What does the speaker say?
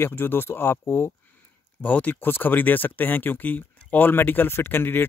जो दोस्तों आपको बहुत ही खुशखबरी दे सकते हैं, क्योंकि all medical fit candidate.